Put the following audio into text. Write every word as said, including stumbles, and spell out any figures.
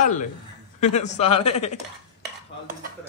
साले।